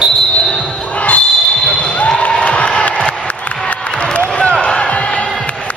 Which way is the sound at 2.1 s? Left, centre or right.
Left.